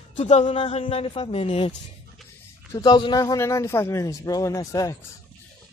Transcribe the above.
2,995 minutes. 2,995 minutes, bro, and that's facts.